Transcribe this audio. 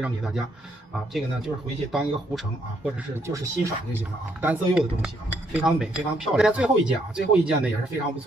让给大家啊。这个呢就是回去当一个壶成啊，或者是就是欣赏就行了啊。单色釉的东西啊，非常美，非常漂亮。最后一件啊，最后一件呢也是非常不错。